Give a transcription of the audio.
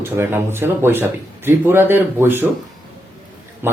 উৎসবের নাম হচ্ছিল বৈশাখী। ত্রিপুরাদের বৈসুক।